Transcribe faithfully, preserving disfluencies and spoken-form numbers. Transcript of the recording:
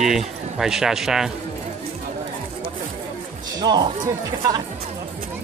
Vai Sciascia. No, cazzo.